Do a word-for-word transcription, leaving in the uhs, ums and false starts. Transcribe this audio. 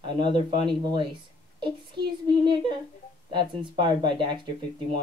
Another funny voice. Excuse me, nigga. That's inspired by Daxter fifty-one.